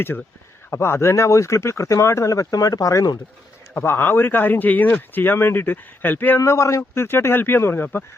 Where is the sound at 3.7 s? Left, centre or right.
Left.